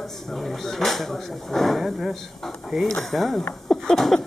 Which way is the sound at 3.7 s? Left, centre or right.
Centre.